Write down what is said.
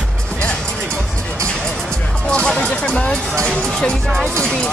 A couple of other different modes to show you guys would be.